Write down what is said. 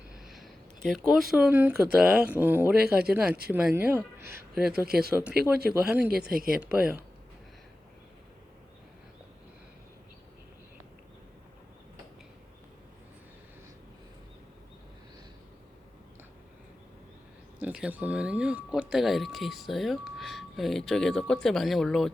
꽃은 그닥 오래 가지는 않지만요. 그래도 계속 피고 지고 하는 게 되게 예뻐요. 이렇게 보면은요, 꽃대가 이렇게 있어요. 이쪽에도 꽃대 많이 올라오죠.